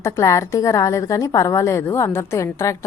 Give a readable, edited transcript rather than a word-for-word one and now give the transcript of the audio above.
అంత క్లారిటీగా రాలేదు కానీ పర్వాలేదు, అందరితో ఇంటరాక్ట్.